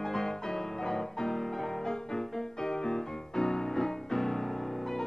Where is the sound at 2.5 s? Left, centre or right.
Left.